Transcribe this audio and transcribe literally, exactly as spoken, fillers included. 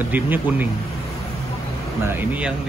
Kedipnya kuning. Nah, ini yang